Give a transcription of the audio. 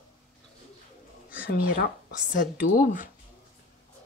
خميره خصها تذوب.